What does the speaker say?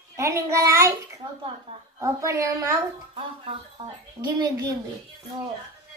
Turning like? No, Papa. Open your mouth. Ha, ha, ha. Gimme, gimme. No.